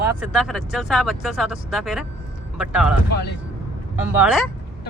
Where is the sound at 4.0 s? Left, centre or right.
Centre.